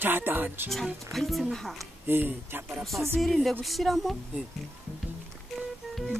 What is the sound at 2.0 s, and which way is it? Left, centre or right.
Speech, right.